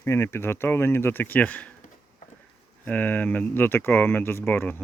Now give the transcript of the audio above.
Ми не підготовлені до такого медозбору.